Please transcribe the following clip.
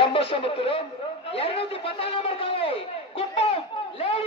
Ambasamudram. 210ஆம் number காலை குப்பம்.